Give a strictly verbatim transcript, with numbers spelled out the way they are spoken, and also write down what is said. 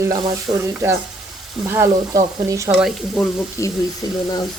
আমার শরীরটা ভালো, তখনই সবাইকে বলবো কি হয়েছিল না।